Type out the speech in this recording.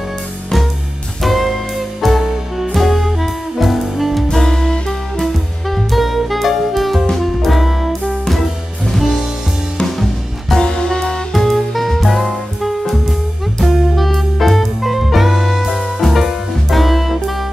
(no speech)